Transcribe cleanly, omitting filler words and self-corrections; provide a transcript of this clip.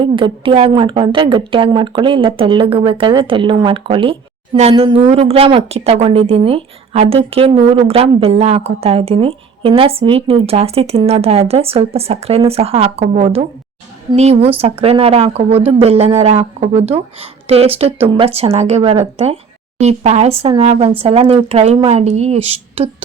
ಗಟ್ಟಿಯಾಗಿ ಮಾಡ್ಕೊಂಡ್ರೆ ಗಟ್ಟಿಯಾಗಿ ಮಾಡ್ಕೊಳ್ಳಿ, ಇಲ್ಲ ತೆಳ್ಳಗೆ ಬೇಕಾದರೆ ತೆಳ್ಳಗೆ ಮಾಡ್ಕೊಳ್ಳಿ. ನಾನು 100 ಗ್ರಾಮ್ ಅಕ್ಕಿ ತಗೊಂಡಿದ್ದೀನಿ. ಅದಕ್ಕೆ 100 ಗ್ರಾಮ್ ಬೆಲ್ಲ ಹಾಕೋತಾ ಇದ್ದೀನಿ. ಇನ್ನು ಸ್ವೀಟ್ ನೀವು ಜಾಸ್ತಿ ತಿನ್ನೋದಾದರೆ ಸ್ವಲ್ಪ ಸಕ್ಕರೆನೂ ಸಹ ಹಾಕೋಬೋದು. ನೀವು ಸಕ್ಕರೆನಾರ ಹಾಕೋಬೋದು, ಬೆಲ್ಲನಾರ ಹಾಕ್ಕೋಬೋದು. ಟೇಸ್ಟು ತುಂಬ ಚೆನ್ನಾಗೇ ಬರುತ್ತೆ. ಈ ಪಾಯಸನ ಒಂದ್ಸಲ ನೀವು ಟ್ರೈ ಮಾಡಿ, ಎಷ್ಟು.